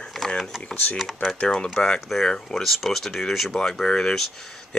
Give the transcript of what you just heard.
And you can see back there on the back there what it's supposed to do. There's your BlackBerry. There's the